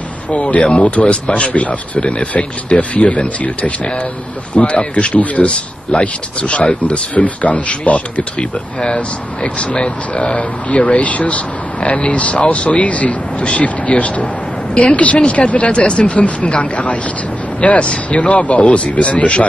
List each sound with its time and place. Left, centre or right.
0.3 s speech: left
2.0 s speech: left
2.3 s speech: left
5.9 s speech: left
7.2 s speech: left
14.7 s a woman's voice: left
15.2 s speech: left